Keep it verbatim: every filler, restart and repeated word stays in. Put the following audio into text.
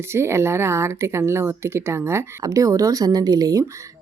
எல்லாரும் ஆரத்தி கண்ணில் ஒத்திக்கிட்டாங்க. அப்படியே ஒரு ஒரு சன்னதியிலையும்.